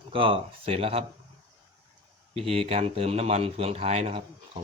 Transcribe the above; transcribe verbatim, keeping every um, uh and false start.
ก็เสร็จแล้วครับ วิธีการเติมน้ำมันเฟืองท้ายนะครับของ